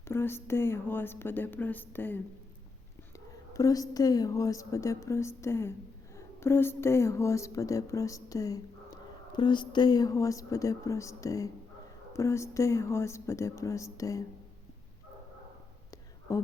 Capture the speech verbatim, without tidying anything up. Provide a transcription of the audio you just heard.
Прости, Господи, прости. Прости, Господи, прости. Прости, Господи, прости. Прости, Господи, прости. Прости, Господи, прости.